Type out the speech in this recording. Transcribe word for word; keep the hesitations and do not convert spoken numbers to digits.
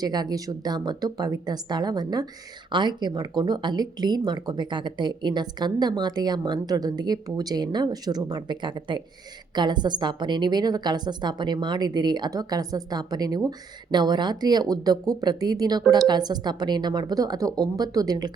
ಪೂಜೆಗಾಗಿ ಶುದ್ಧ ಮತ್ತು ಪವಿತ್ರ ಸ್ಥಳವನ್ನು ಆಯ್ಕೆ ಮಾಡಿಕೊಂಡು ಅಲ್ಲಿ ಕ್ಲೀನ್ ಮಾಡ್ಕೋಬೇಕಾಗತ್ತೆ. ಇನ್ನು ಸ್ಕಂದ ಮಾತೆಯ ಮಂತ್ರದೊಂದಿಗೆ ಪೂಜೆಯನ್ನು ಶುರು ಮಾಡಬೇಕಾಗತ್ತೆ. ಕಳಸ ಸ್ಥಾಪನೆ, ನೀವೇನಾದರೂ ಕಳಸ ಸ್ಥಾಪನೆ ಮಾಡಿದ್ದೀರಿ ಅಥವಾ ಕಳಸ ಸ್ಥಾಪನೆ ನೀವು ನವರಾತ್ರಿಯ ಉದ್ದಕ್ಕೂ ಪ್ರತಿದಿನ ಕೂಡ ಕಳಸ ಸ್ಥಾಪನೆಯನ್ನು ಮಾಡ್ಬೋದು, ಅಥವಾ ಒಂಬತ್ತು ದಿನಗಳ.